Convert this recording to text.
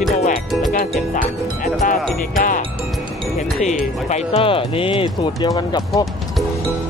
ซิโนแวคแล้วก็เข็ม3แอสตราเซเนกา เข็ม4ไฟเซอร์นี่สูตรเดียวกันกับพวก